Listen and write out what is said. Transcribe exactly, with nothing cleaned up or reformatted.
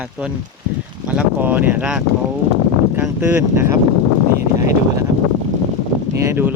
ต้น มะละกอเนี่ยรากเขาค่อนข้างตื้นนะครับ นี่เดี๋ยวให้ดูนะครับ นี่ให้ดู